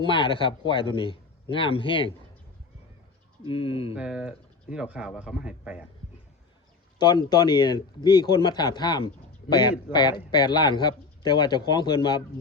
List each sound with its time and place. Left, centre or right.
0.0 s speech: centre
3.5 s speech: left
3.9 s speech: centre
7.3 s speech: centre